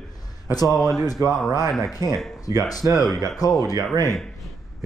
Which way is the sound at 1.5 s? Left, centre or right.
Left.